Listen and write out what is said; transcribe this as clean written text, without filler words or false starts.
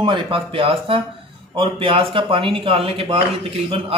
हमारे पास प्याज था और प्याज का पानी निकालने के बाद ये तकरीबन।